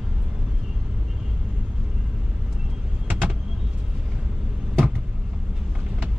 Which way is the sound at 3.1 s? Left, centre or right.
Right.